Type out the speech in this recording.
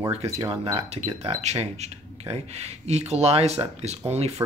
Work with you on that to get that changed. Okay, equalize, that is only for